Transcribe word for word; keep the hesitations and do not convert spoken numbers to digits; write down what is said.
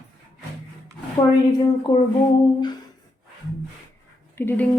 পরে রিভিল করবো। টিডিডিং।